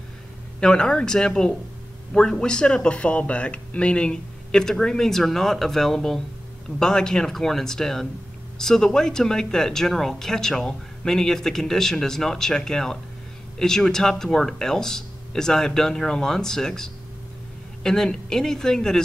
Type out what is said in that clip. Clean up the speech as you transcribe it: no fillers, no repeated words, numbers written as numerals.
Now in our example, we set up a fallback, meaning if the green beans are not available, buy a can of corn instead. So the way to make that general catch-all, meaning if the condition does not check out, is you would type the word else, as I have done here on line 6, and then anything that is